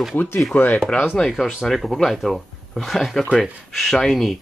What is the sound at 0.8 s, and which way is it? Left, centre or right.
Speech, centre.